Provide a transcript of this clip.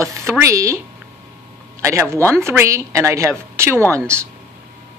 A 3, I'd have 1 3, and I'd have 2 ones.